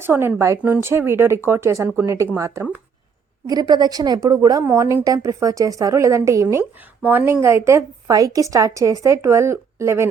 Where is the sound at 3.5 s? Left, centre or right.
Right.